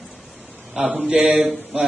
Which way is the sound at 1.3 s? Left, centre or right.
Centre.